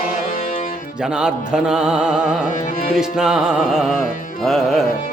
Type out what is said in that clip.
Janardhana Krishna.